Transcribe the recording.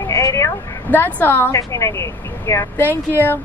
Anything else? That's all. 1398. Thank you. Thank you.